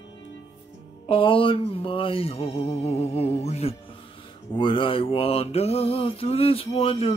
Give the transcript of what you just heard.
On my own, would I wander through this wonderland?